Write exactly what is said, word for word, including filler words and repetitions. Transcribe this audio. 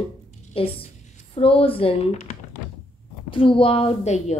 Is frozen throughout the year.